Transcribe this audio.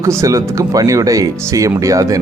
செல்வத்துக்கும் பணிவிடை செய்ய முடியாது.